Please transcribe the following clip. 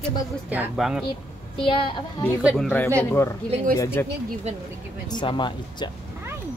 Bagus, Enak banget. Itia apa? Di Kebun Raya Bogor. Diajak Linguistiknya given, given. Sama Ica.